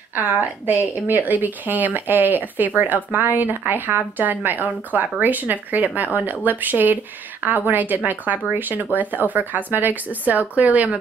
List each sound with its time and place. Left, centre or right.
0.1 s a woman's voice: right